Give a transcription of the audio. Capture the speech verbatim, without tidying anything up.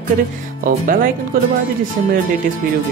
करें और bell icon को दबा दें, जिससे मेरे लेटेस्ट वीडियो।